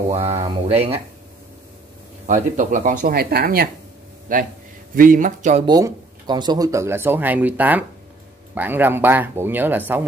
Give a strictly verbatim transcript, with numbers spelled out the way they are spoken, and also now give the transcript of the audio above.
Màu đen á. Rồi tiếp tục là con số hai mươi tám nha. Đây, VMAX Choice bốn, con số thứ tự là số hai mươi tám, bản RAM ba, bộ nhớ là sáu mươi.